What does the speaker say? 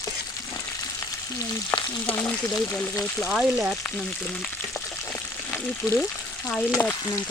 ఇంకా మంచిది అయిపోవాలి రోస్ట్లో. ఆయిల్ వేస్తున్నాం ఇప్పుడు మనం. ఇప్పుడు ఆయిల్ వేస్తున్నాం.